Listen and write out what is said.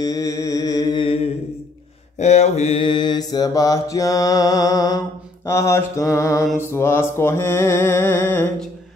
É o rei Sebastião arrastando suas correntes.